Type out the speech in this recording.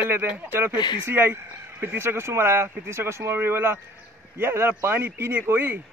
लेते हैं। चलो फिर तीसरी आई, फिर तीसरा कस्टमर आया, फिर तीसरा कस्टमर भी बोला यार ज़रा पानी पीने कोई।